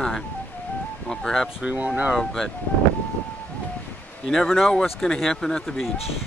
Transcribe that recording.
Well, perhaps we won't know, but you never know what's going to happen at the beach.